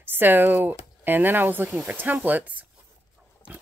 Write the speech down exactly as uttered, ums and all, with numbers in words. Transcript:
So, and then I was looking for templates.